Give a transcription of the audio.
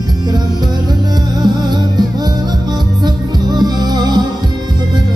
กลับมาเถอะนะ มาละมังสังทอง